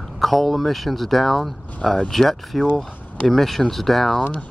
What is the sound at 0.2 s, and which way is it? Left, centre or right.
Speech, centre.